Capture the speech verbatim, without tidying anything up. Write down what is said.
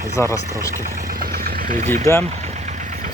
Зараз трошки відійдемо.